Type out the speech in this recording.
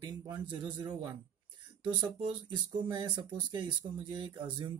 14.001। तो सपोज इसको मैं सपोज क्या इसको मुझे एक अज्यूम।